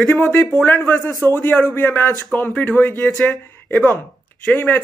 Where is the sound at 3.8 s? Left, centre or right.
Left.